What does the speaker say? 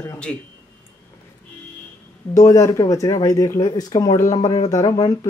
जी। 2000 रुपये बच रहे हैं भाई, देख लो। इसका मॉडल नंबर मैं बता रहा हूँ, 1।